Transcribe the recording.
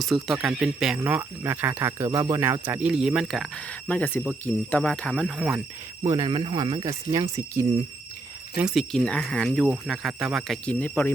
สึกต่อการเปลี่ยนแปลงเนาะนะคะ ถ้าเกิดว่าบ่หนาวจัดอีหลีมันก็สิบ่กิน แต่ว่าถ้ามันร้อน มื้อนั้นมันร้อนมันก็ยังสิกินอาหารอยู่นะคะ แต่ว่าก็กินในปริ